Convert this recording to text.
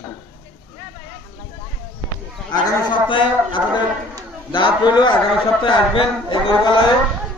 আগামী সপ্তাহে আপনাদের দাওয়াত রইল, আগামী সপ্তাহে আসবেন এই গরিবালয়ে।